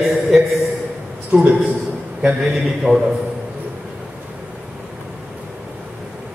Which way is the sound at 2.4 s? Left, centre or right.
Centre.